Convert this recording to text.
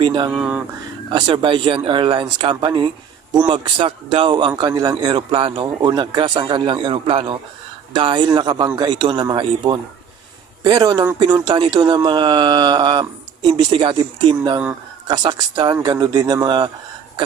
Ng Azerbaijan Airlines Company, bumagsak daw ang kanilang eroplano o nag-crash ang kanilang eroplano dahil nakabangga ito ng mga ibon. Pero nang pinuntahan ito ng mga investigative team ng Kazakhstan, ganoon din ng mga